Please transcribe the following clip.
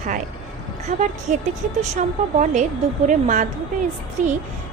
খায়। খাবার খেতে খেতে শম্পা বলে, দুপুরে মাধবের স্ত্রী।